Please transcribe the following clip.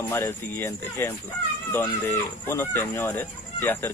Tomar el siguiente ejemplo, donde unos señores se acercan.